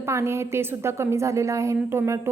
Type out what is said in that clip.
पाणी आहे ते सुद्धा कमी झालेलं आहे आणि टोमॅटो.